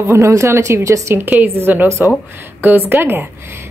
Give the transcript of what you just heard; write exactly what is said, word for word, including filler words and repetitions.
An alternative just in case this one also goes gaga.